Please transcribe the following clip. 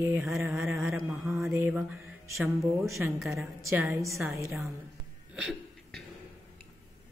Hara Hara Hara Mahadeva Shambho Shankara. Jai Sairam.